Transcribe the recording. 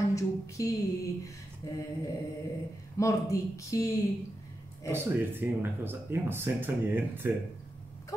Mangiucchi, mordicchi. Posso dirti una cosa? Io non sento niente.